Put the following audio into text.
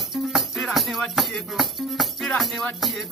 Mpira ne watieko, mpira ne watieko.